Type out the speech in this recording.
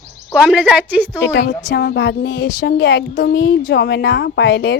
কমলে যাচ্ছিস তুই? এটা হচ্ছে আমার ভাগ্নে, এর সঙ্গে একদমই জমে না পায়েলের।